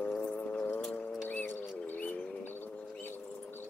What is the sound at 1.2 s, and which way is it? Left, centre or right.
Music, left.